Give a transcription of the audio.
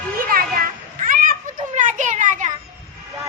কি রাজা? আরে প্রথম রাজের রাজা।